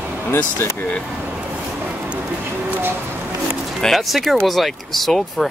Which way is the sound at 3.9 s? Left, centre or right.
Centre.